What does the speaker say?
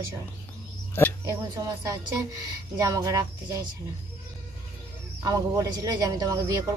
বছর। এখন সমস্যা হচ্ছে যে আমাকে রাখতে চাইছে না। আমাকে বলেছিল যে আমি তোমাকে বিয়ে করবো।